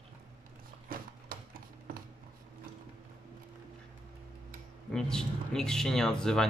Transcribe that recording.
Nikt się nie odzywa.